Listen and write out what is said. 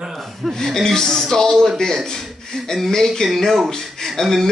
And you stall a bit and make a note, and the